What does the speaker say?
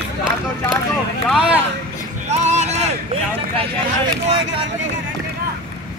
4 2 4 2 4।